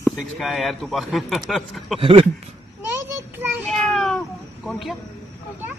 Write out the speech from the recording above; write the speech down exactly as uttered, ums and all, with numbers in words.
Six कहाँ है यार, तू पागल उसको। नहीं दिख रहा है। कौन किया? क्या?